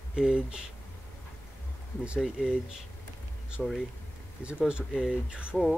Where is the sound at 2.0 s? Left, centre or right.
Right.